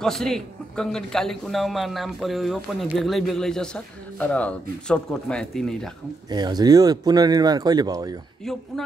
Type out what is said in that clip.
कसरी कङ्कनी कालीको नाउँमा नाम पर्यो यो पनि बेग्लै बेग्लै छ र सर्टकटमा यति नै राखौँ। ए हजुर, यो पुनर्निर्माण कहिले भयो? यो?